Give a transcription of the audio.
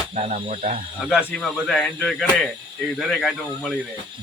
નાના મોટા. અગાસીમાં બધા એન્જોય કરે એવી દરેક આઈટમો મળી રહે.